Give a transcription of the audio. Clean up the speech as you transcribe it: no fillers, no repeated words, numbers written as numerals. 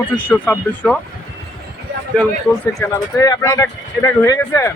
2500 2600 তেল চলছে কেনা বেচা। এই আপনার এটা হয়ে গেছে?